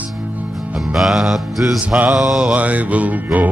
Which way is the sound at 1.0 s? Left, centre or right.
Centre.